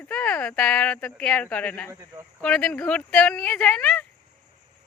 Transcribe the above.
তো তাই আর অত কেয়ার করে না, কোনোদিন ঘুরতেও নিয়ে যায় না।